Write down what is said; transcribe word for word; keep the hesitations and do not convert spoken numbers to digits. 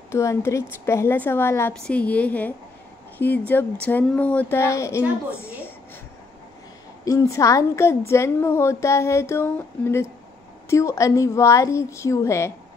तो अंतरिक्ष, पहला सवाल आपसे ये है कि जब जन्म होता है, इन, इंसान का जन्म होता है तो मृत्यु अनिवार्य क्यों है?